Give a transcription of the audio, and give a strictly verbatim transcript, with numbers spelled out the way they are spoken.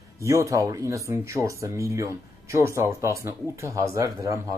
յոթ հարյուր իննսունչորս միլիոն չորս հարյուր տասնութ հազար դրամ։